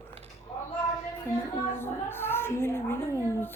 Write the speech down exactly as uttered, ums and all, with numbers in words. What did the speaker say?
Hemen sizin benim olması.